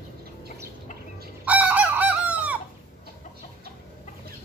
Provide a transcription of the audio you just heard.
(no speech)